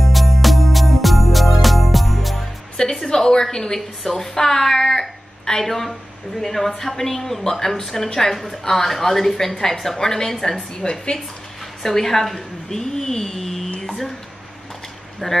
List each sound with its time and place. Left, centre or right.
0.0 s music: centre
3.1 s a sound: centre
4.2 s a woman's voice: centre
10.8 s a woman's voice: left
11.8 s a woman's voice: centre
13.7 s a sound: centre
15.2 s a woman's voice: centre